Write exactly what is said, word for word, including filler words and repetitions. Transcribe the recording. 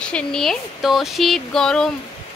নিয়ে। তো শীত গরম।